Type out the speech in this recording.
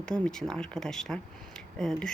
için arkadaşlar.